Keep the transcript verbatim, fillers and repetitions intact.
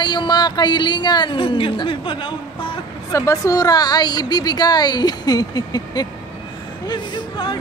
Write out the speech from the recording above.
Yung mga kahilingan May panahon pa. Sa basura ay ibibigay.